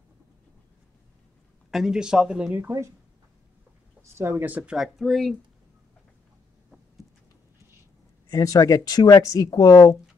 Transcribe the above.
And then just solve the linear equation. So we can subtract 3. And so I get 2x equal.